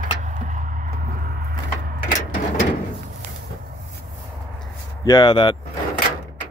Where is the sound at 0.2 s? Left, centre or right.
Right.